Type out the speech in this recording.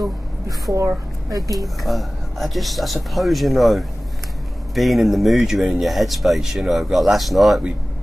Before a gig? I suppose, you know, being in the mood you're in, in your headspace, you know. Like last night we